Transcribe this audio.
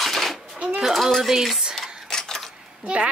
Put all of these back.